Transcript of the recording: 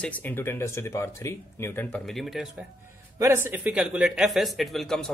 6 into 10 raised to the power 3 Newton per millimeter square. Whereas if we calculate Fs, it will come out.